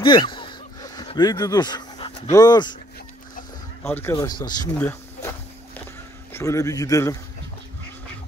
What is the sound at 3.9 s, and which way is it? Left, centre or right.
Speech, centre.